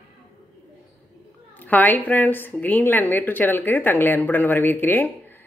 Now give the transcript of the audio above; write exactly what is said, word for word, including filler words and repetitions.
Hi friends, Greenland Mettur சேனலுக்கு தங்களை அன்புடன் வரவேற்கிறேன்.